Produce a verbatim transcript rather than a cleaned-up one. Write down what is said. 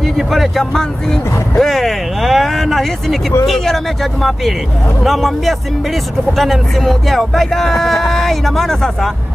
Jiji pale Chamanzi. Eh, eh, nahisi nikipiga ile mechi ya Jumapili. Namwambia Simbilisi tukutane msimu ujao. Bye bye. Ina maana sasa.